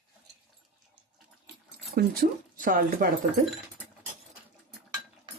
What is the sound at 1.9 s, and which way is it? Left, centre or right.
Speech, right.